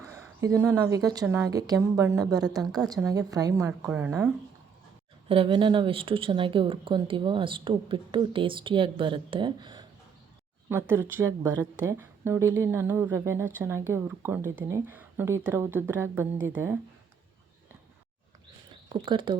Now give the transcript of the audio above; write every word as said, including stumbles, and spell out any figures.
ಇದನ್ನು ನಾವೀಗ ಚೆನ್ನಾಗಿ ಕೆಂಪು ಬಣ್ಣ ಬರೋ ತನಕ ಚೆನ್ನಾಗಿ ಫ್ರೈ ಮಾಡ್ಕೊಳ್ಳೋಣ. ರವೆನ ನಾವು ಎಷ್ಟು ಚೆನ್ನಾಗಿ ಹುರ್ಕೊತೀವೋ ಅಷ್ಟು ಉಪ್ಪಿಟ್ಟು ಟೇಸ್ಟಿಯಾಗಿ ಬರುತ್ತೆ ಮತ್ತು ರುಚಿಯಾಗಿ ಬರುತ್ತೆ. ನೋಡಿ, ಇಲ್ಲಿ ನಾನು ರವೆನ ಚೆನ್ನಾಗಿ ಹುರ್ಕೊಂಡಿದ್ದೀನಿ. ನೋಡಿ, ಈ ಥರ ಉದುದ್ರಾಗಿ ಬಂದಿದೆ. ಕುಕ್ಕರ್ ತಗೊ.